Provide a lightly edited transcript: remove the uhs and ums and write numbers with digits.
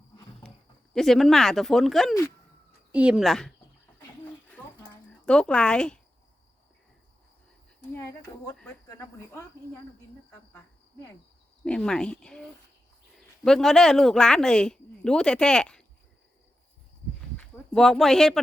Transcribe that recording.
จะเสียมันมาแต่ฝนเกิน อิ่มล่ะ ตกหลาย ยายแล้วก็หดเบิดเกินนะบุนี้อ้ออีหยังบินมาตามตาแม่ง แม่งใหม่ เบิ่งเอาเด้อลูกหลานเอ้ยดูแท้ๆบอกบ่อยเฮ็ด